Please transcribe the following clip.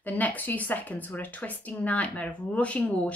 The next few seconds were a twisting nightmare of rushing water.